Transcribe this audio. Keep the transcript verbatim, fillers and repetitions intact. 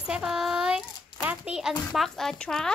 Sếp ơi, Daddy unbox a truck.